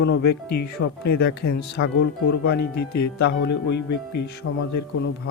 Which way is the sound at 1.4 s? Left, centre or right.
Left.